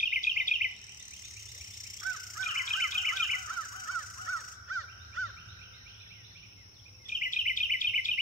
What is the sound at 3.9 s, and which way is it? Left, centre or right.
Crow, right.